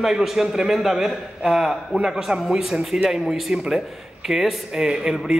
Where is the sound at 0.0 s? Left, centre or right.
Centre.